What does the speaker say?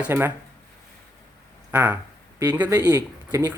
ใช่ไหม ปีนขึ้นไปอีกจะมี